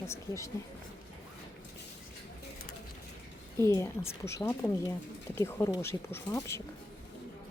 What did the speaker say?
Розкішні. І з пушапом є такий хороший пушапчик.